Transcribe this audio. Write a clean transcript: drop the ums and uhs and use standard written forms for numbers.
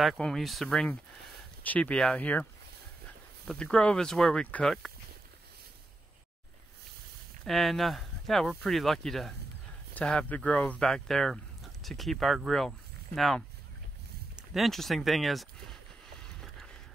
Back when we used to bring Cheapy out here. But the Grove is where we cook. And yeah, we're pretty lucky to have the Grove back there to keep our grill. Now, the interesting thing is,